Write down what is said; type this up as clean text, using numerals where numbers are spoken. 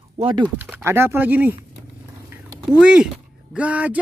Waduh, ada apa lagi nih? Wih, gajah.